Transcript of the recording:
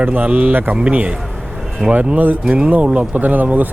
നല്ല കമ്പനിയായി വന്നത് നിന്നേ ഉള്ളൂ. അപ്പോൾ തന്നെ നമുക്ക്.